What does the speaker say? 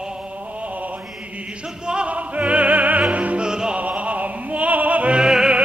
Dante d'amore.